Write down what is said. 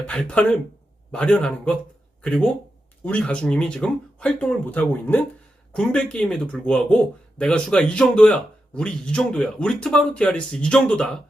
발판을 마련하는 것, 그리고 우리 가수님이 지금 활동을 못하고 있는 군배 게임에도 불구하고 내 가수가 이 정도야, 우리 이 정도야, 우리 트바로티 아리스 이 정도다.